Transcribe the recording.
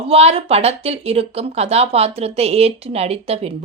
அவ்வாறு படத்தில் இருக்கும் கதாபாத்திரத்தை ஏற்று நடித்த பின்பு.